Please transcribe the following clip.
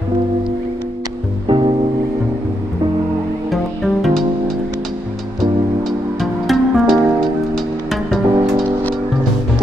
(no speech)